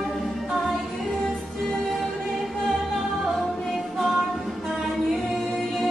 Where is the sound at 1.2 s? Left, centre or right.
Centre.